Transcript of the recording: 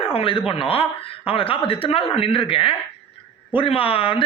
அவங்கள இது பண்ணோம். அவங்கள காப்பாற்றி எத்தனை நாள் நான் நின்றுருக்கேன். பூர்ணிமா வந்து.